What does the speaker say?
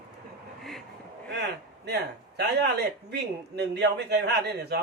เนี่ยฉายาเลขวิ่งหนึ่งเดียวไม่เคยพลาดเลยเนี่ย